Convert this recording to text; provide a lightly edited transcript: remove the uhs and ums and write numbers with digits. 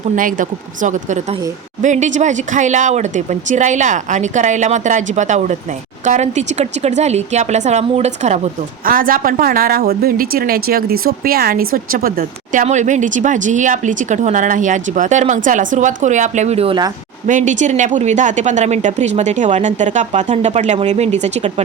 पुन्हा एकदा खूप खूप स्वागत करत आहे. भेंडीची भाजी खायला आवडते, पण चिरायला आणि करायला मात्र अजिबात आवडत नाही, कारण ती चिकट चिकट झाली की आपला सगळा मूडच खराब होतो. आज आपण पाहणार आहोत भेंडी चिरण्याची अगदी सोपी आणि स्वच्छ पद्धत. त्यामुळे भेंडीची भाजी ही आपली चिकट होणार नाही अजिबात. तर मग चला सुरुवात करूया आपल्या व्हिडिओला. भेंडी चिरण्यापूर्वी 10 ते 15 मिनिटं फ्रीजमध्ये ठेवा, नंतर कापा. थंड पडल्यामुळे भेंडीचा चिकटपणा.